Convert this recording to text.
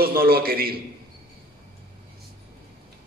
No lo ha querido.